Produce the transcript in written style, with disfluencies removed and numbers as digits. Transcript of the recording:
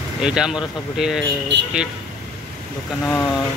ଏଇଟା ଆମର ସବୁଠି ଷ୍ଟ୍ରିଟ୍ ଦୋକାନ।